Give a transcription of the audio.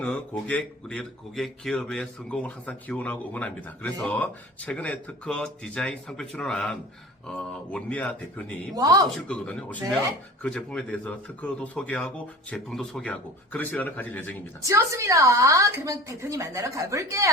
고객, 우리 고객 기업의 성공을 항상 기원하고 응원합니다. 그래서 최근에 특허 디자인 상표 출원한 원리아 대표님 와우. 오실 거거든요. 오시면 네. 그 제품에 대해서 특허도 소개하고 제품도 소개하고 그런 시간을 가질 예정입니다. 좋습니다. 그러면 대표님 만나러 가볼게요.